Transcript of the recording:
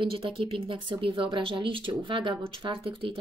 Będzie takie piękne, jak sobie wyobrażaliście. Uwaga, bo czwartek tutaj.